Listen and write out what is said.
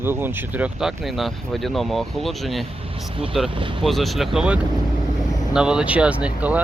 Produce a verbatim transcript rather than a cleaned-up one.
Двигун чотирьохтактний на водяному охолодженні, скутер позашляховик на величезних колесах.